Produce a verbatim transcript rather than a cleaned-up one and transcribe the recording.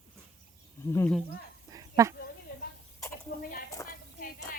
ไป